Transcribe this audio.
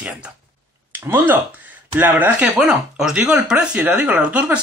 Mundo. La verdad es que, bueno, os digo el precio, ya digo, las dos versiones.